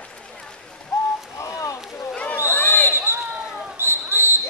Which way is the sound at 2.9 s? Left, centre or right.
Right.